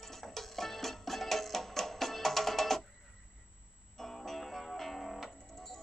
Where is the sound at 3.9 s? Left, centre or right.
Centre.